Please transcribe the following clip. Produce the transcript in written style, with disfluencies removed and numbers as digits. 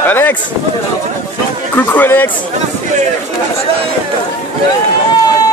Alex! Coucou Alex!